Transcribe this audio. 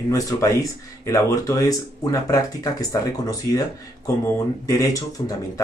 En nuestro país, el aborto es una práctica que está reconocida como un derecho fundamental.